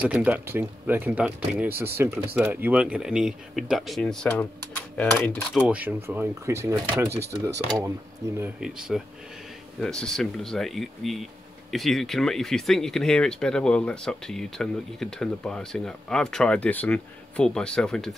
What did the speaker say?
Are conducting, they're conducting. It's as simple as that. You won't get any reduction in sound, in distortion by increasing a transistor that's on. You know, it's that's as simple as that. If you think you can hear it's better, well, that's up to you. You can turn the biasing up. I've tried this and fooled myself into